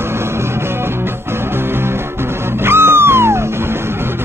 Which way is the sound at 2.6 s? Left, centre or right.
Right.